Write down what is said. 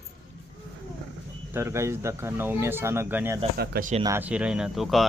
तर गाईज दखा नवमेसान गण्या दखा कसे नाशी राहीना तो का.